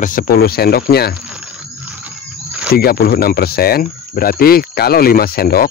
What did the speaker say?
10 sendoknya 36%, berarti kalau 5 sendok.